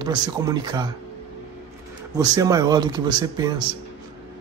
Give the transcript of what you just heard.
Para se comunicar. Você é maior do que você pensa.